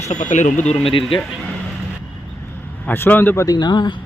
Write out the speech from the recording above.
பார்த்தாலே ரொம்ப தூரம் மாதிரி இருக்குது. ஆக்சுவலாக வந்து பார்த்திங்கன்னா